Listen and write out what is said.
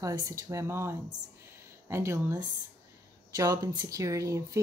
Closer to our minds, and illness, job insecurity and fear.